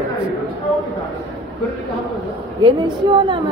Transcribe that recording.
얘는 시원하면.